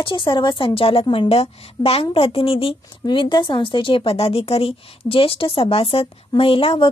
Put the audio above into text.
सर्व संचालक मंडळ, बँक प्रतिनिधी, विविध संस्थेचे पदाधिकारी, ज्येष्ठ सभासद, महिला व.